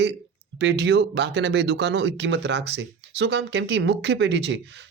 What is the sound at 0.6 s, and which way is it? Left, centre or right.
Speech, right.